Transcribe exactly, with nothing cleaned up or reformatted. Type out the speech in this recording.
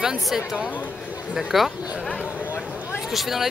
vingt-sept ans. D'accord. Euh, ce que je fais dans la